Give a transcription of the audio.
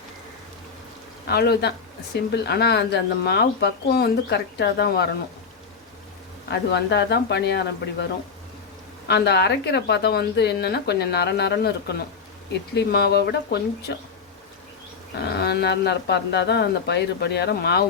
அவ்வளோதான், சிம்பிள். ஆனால் அந்த அந்த மாவு பக்குவம் வந்து கரெக்டாக தான் வரணும். அது வந்தால் தான் பணியாரம் இப்படி வரும். அந்த அரைக்கிற பதம் வந்து என்னென்னா கொஞ்சம் நர நரன்னு இருக்கணும். இட்லி மாவை விட கொஞ்சம் நர நரப்பாக இருந்தால் தான் அந்த பயிறு பணியாரம் மாவு.